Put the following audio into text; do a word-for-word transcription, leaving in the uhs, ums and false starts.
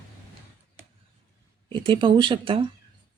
इथे पाहू शकता.